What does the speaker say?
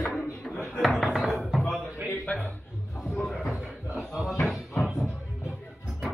Tak.